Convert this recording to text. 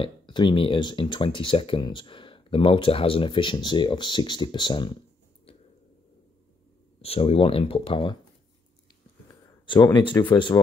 3 meters in 20 seconds. The motor has an efficiency of 60%. So we want input power. So what we need to do first of